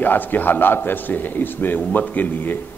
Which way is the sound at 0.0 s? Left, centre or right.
Left.